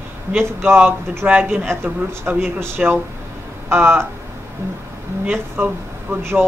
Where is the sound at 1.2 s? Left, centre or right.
Right.